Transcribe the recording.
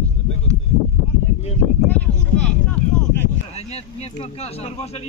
Nie, nie bramkarza.